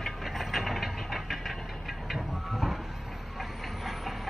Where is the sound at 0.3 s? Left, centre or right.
Centre.